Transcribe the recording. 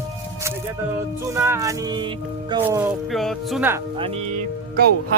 त्याच्यात चुना आणि कव हा.